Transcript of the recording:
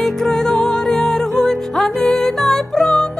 Sicrwydd oriau'r hwyr, a ninnau bron.